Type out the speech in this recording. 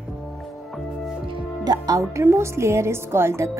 The outermost layer is called the